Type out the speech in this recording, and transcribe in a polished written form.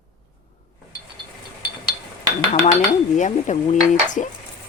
হামানে দিয়ে আমি এটা গুঁড়িয়ে নিচ্ছি।